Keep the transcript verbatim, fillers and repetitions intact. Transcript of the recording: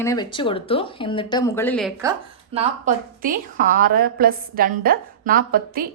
ഇങ്ങനെ വെച്ച് കൊടുത്തു. എന്നിട്ട് മുകളിലേക്ക് നാൽപ്പത്തി ആറ് പ്ലസ് രണ്ട് നാൽപ്പത്തി.